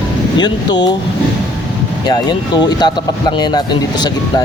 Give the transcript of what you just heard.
Yung 2, yan, yung 2, itatapat lang yan natin dito sa gitna.